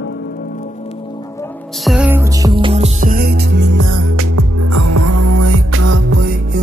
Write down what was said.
Say what you wanna say to me now. I wanna wake up with you.